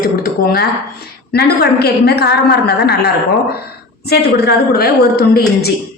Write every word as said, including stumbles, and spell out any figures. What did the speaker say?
கொடுத்துக்கோங்க. நண்டு குழம்புக்கு எப்பவுமே காரமாக இருந்தால் தான் நல்லாயிருக்கும். சேர்த்து கொடுத்துட்டு அது கூடவே ஒரு துண்டு இஞ்சி.